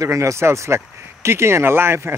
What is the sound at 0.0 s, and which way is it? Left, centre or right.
Speech, right.